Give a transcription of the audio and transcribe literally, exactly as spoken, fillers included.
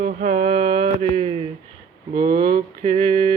হারে বক্ষে।